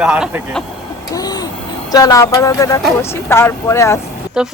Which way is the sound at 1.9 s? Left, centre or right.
Centre.